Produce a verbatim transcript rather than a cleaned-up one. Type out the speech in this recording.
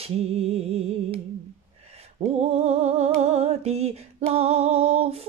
亲，我的老。